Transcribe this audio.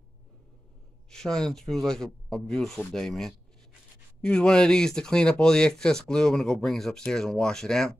Shining through like a beautiful day, man. Use one of these to clean up all the excess glue. I'm going to go bring this upstairs and wash it out.